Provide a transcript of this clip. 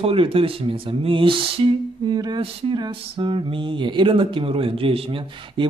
소리를 들으시면서 미, 시, 레, 시, 레, 솔, 미, 예, 이런 느낌으로 연주해 주시면 이.